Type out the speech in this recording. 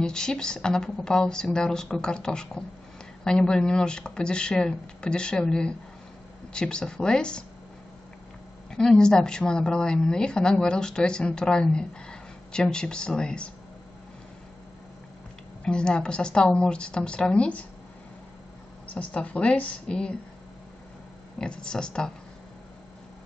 Чипс, она покупала всегда русскую картошку. Они были немножечко подешевле чипсов Lay's. Ну, не знаю, почему она брала именно их. Она говорила, что эти натуральнее, чем чипсы Lay's. Не знаю, по составу можете там сравнить. Состав Lay's и этот состав.